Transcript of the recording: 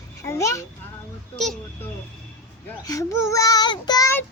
હવે. આવતો તો. બુવા.